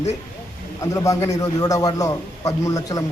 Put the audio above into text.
అందులో భాగంగా ఈరోజు 7వ వార్డులో 13 లక్షల.